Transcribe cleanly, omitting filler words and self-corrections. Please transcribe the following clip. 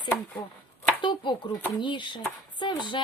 Хто покрупніше, це вже.